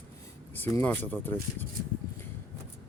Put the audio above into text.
17:30.